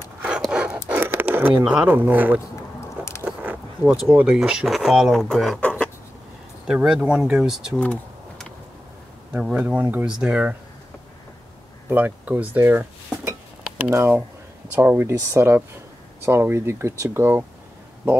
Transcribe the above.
I mean, I don't know what order you should follow, but the red one goes there, black goes there. Now it's already set up, it's already good to go. The